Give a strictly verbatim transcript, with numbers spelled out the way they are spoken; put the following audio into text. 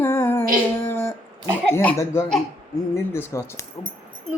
ఏం దగ్గర నీళ్ళు తీసుకోవచ్చు.